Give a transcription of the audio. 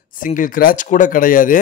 Single கிராச் கூட கிடையாது.